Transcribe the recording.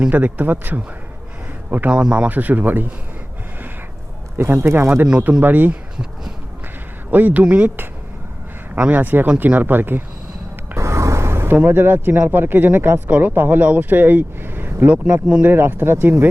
বিল্ডিংটা দেখতে পাচ্ছ? ওটা আমার মামা শ্বশুর বাড়ি। এখান থেকে আমাদের নতুন বাড়ি ওই 2 মিনিট। আমি আছি এখন চিনার পার্কে। তোমরা যারা চিনার পার্কে জন্য কাজ করো তাহলে অবশ্যই এই লোকনাথ মন্দিরের রাস্তাটা চিনবে।